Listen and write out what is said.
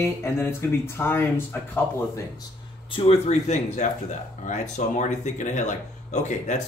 And then it's going to be times a couple of things, 2 or 3 things after that, all right? So I'm already thinking ahead like, okay, that's